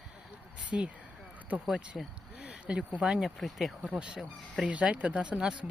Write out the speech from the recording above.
Всі, хто хоче лікування пройти хороше, приїжджайте до нас.